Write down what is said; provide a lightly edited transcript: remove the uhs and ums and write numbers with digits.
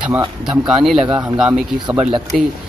धमकाने लगा। हंगामे की खबर लगते ही